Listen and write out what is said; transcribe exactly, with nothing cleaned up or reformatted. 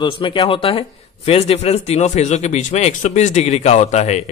तो उसमें क्या होता है, फेज डिफरेंस तीनों फेजों के बीच में एक सौ बीस डिग्री का होता है।